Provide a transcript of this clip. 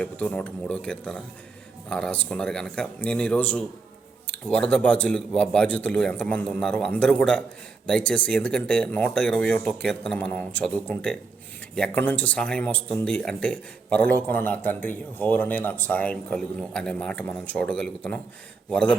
చెబుతూ 103వ కీర్తన రాసుకున్నారు కనుక నేను ఈరోజు వరద బాధితులు ఎంతమంది ఉన్నారో అందరూ కూడా దయచేసి, ఎందుకంటే 121వ కీర్తన మనం చదువుకుంటే ఎక్కడి నుంచి సహాయం వస్తుంది అంటే పరలోకంలో నా తండ్రి యెహోవానే నాకు సహాయం కలుగును అనే మాట మనం చూడగలుగుతున్నాం. వరద.